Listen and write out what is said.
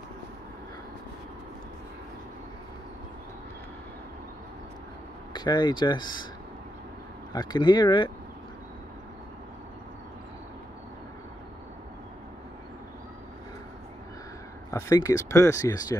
Okay, Jess, I can hear it. I think it's Perseus, Jess.